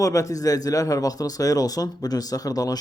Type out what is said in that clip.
Hörmətli izləyicilər, hər vaxtınız xeyir olsun. Bu gün sizə Xırdalan.